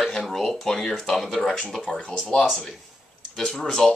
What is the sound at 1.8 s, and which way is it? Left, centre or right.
Speech, left.